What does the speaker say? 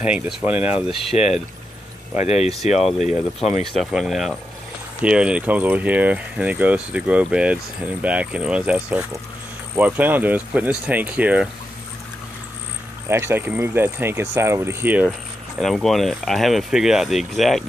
Tank that's running out of the shed. Right there you see all the plumbing stuff running out here, and then it comes over here and it goes to the grow beds and then back, and it runs that circle. What I plan on doing is putting this tank here. Actually, I can move that tank inside over to here, and I haven't figured out the exact